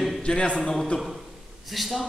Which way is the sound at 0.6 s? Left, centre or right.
Centre.